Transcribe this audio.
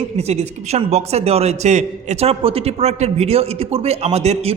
নিচে ডিসক্রিপশন বক্সে দেওয়া রয়েছে। এছাড়া প্রতিটি প্রোডাক্টের ভিডিও ইতিপূর্বে আমাদের।